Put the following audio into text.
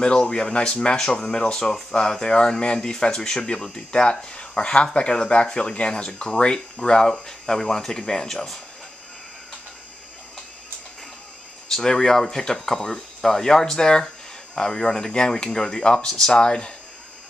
Middle, we have a nice mesh over the middle, so if they are in man defense, we should be able to beat that. Our halfback out of the backfield again has a great route that we want to take advantage of. So there we are, we picked up a couple of yards there. We run it again, we can go to the opposite side.